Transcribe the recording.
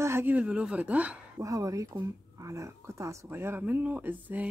هجيب البلوفر ده وهوريكم على قطعة صغيرة منه إزاي.